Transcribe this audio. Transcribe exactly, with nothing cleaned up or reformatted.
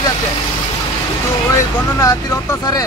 যাচ্ছে, কিন্তু ওই বন্যনা হাতির অত্যাচারে।